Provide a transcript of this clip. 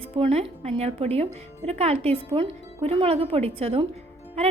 spoon മഞ്ഞൾപ്പൊടിയും ഒരു 1/4 teaspoon കുരുമുളക് പൊടിച്ചതും അര